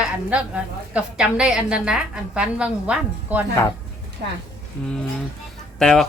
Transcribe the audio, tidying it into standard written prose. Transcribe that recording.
อันนั้นก็จำได้อันนั้นนะอันฝันวังวันก่อน ครับ ค่ะ อืมแต่ว่า